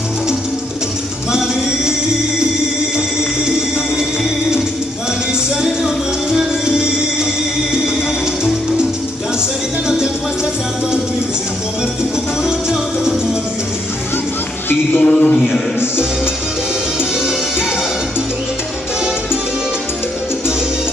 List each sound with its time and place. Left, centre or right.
5.6 s music: centre
12.4 s music: centre
15.0 s a sound: left